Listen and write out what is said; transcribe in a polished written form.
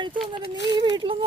വന്നിട്ട് നീ ഈ വീട്ടിലൊന്നും.